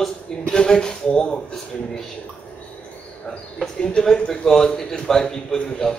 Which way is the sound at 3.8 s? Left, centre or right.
Left.